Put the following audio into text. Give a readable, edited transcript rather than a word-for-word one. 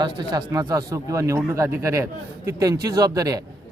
महाराष्ट्र शासनाचा असो किंवा निवडणूक अधिकारी आहेत, ती त्यांची जबाबदारी आहे.